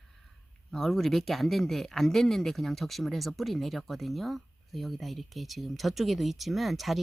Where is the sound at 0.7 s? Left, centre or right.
Centre.